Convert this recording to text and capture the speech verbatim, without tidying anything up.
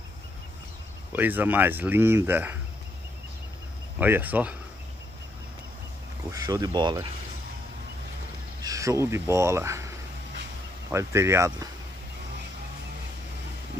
Coisa mais linda. Olha só. Ficou show de bola. Show de bola. Olha o telhado.